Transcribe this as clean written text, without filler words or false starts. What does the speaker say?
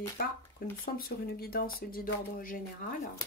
Pas que nous sommes sur une guidance dite d'ordre général.